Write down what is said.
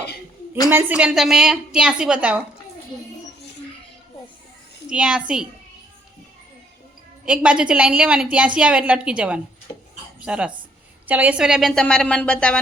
હિમાંશીબેન, તમે 83 બતાવો. 83. એક બાજુથી લાઈન લેવાની, 83 આવે એટલે અટકી જવાનું. સરસ. ચલો ઐશ્વર્યાબેન, તમારે મન બતાવવાનું.